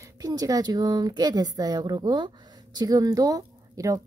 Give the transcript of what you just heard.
핀 지가 지금 꽤 됐어요. 그리고 지금도 이렇게.